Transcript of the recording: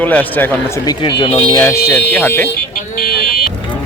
চলে আসছে, এখন হচ্ছে বিক্রির জন্য নিয়ে আসছে আর কি হাটে।